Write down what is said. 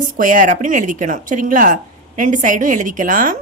Square அப்படின்னு எழுதிக்கணும். சரிங்களா? ரெண்டு சைடும் எழுதிக்கலாம்.